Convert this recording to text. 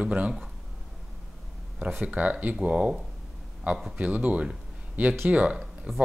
Branco para ficar igual à pupila do olho. E aqui, ó,